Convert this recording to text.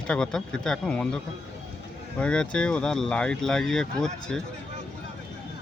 চেষ্টা করতাম, কিন্তু এখন অন্ধকার হয়ে গেছে, ওরা লাইট লাগিয়ে করছে।